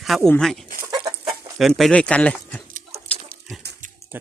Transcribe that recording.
ข้าอุ้มให้ เดินไปด้วยกันเลย